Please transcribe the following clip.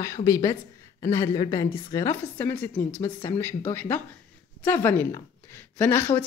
حبيبات. أنا هاد العلبة عندي صغيرة فاستعملت اثنين، نتوما تستعملوا حبه واحدة تاع فانيلا. فأنا اخواتي.